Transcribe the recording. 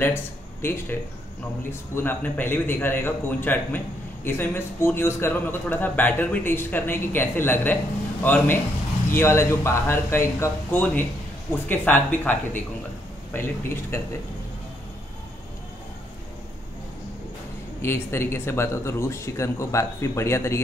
Let's taste it. Normally spoon आपने पहले भी देखा रहेगा कोन चाट में, इसमें मैं स्पून यूज़ कर रहा हूँ। मेरे को थोड़ा सा बैटर भी टेस्ट करना है कि कैसे लग रहा है, और मैं ये वाला जो बाहर का इनका कोन है उसके साथ भी खा के देखूंगा। पहले टेस्ट करते। ये इस तरीके से बताओ तो रोस्ट चिकन को काफ़ी बढ़िया तरीके।